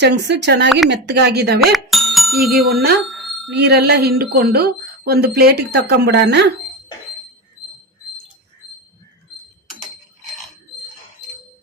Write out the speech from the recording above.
Chunks ಚೆನ್ನಾಗಿ ಮೆತ್ತಗಾಗಿದ್ದಾವೆ. ಈಗ ಇವನ್ನ ನೀರೆಲ್ಲ ಹಿಂಡ್ಕೊಂಡು ಒಂದು ಪ್ಲೇಟಿಗೆ ತಕೊಂಬಿಡೋಣ.